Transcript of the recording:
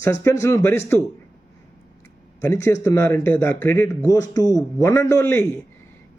సస్పెన్షన్లను భరిస్తూ పనిచేస్తున్నారంటే the credit goes to one and only.